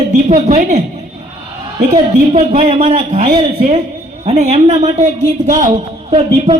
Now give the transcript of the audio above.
દીપકભાઈ ને, એ કે દીપકભાઈ અમારા ઘાયલ છે અને એમના માટે એક ગીત ગાવ તો દીપક.